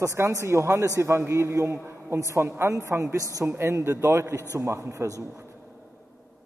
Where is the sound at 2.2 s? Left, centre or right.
Right.